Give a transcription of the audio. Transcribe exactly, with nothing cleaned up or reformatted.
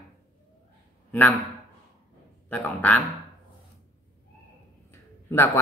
năm, ta cộng tám. Chúng ta qua.